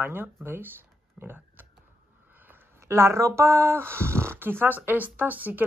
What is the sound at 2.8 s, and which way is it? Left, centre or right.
Speech, right.